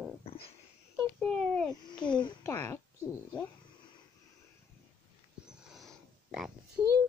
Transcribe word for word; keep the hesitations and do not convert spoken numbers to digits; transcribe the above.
It's a good catty. That's you.